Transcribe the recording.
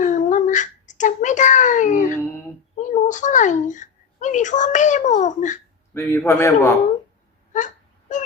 านแล้วนะจำไม่ได้ อืม ไม่รู้เท่าไหร่ ไม่มีพ่อแม่บอกนะ ไม่มีพ่อแม่บอก ฮะไม่